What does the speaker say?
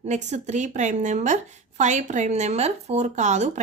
Next 3 prime number, 5 prime number, 4 కాదు.